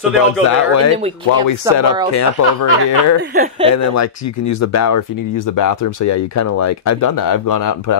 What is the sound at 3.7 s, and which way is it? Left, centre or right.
Speech, left.